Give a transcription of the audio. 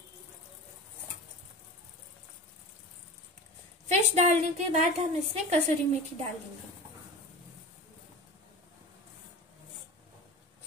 Fish डालने के बाद हम इसमें कसूरी मेथी डाल देंगे।